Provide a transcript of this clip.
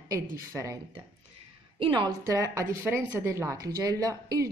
È differente. Inoltre, a differenza dell'acrigel, il